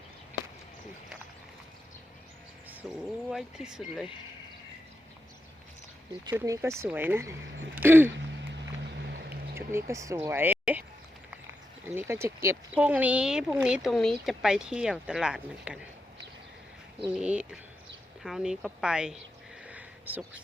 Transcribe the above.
สวยที่สุดเลย ชุดนี้ก็สวยนะ ชุดนี้ก็สวย อันนี้ก็จะเก็บพรุ่งนี้ พรุ่งนี้ตรงนี้จะไปเที่ยวตลาดเหมือนกัน พรุ่งนี้เช้านี้ก็ไป ศุกร์